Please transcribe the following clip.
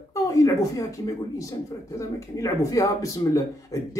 يلعبوا فيها كما يقول الإنسان فرات، هذا ما كان يلعبوا فيها باسم الدين.